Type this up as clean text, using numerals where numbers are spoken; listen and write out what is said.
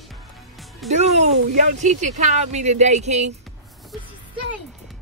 Dude, your teacher called me today, King. What she say?